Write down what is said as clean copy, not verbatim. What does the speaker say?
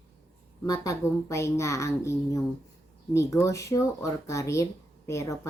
Matagumpay nga ang inyong negosyo or career, pero